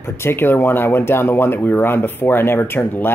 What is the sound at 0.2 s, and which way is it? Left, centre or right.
Speech, left.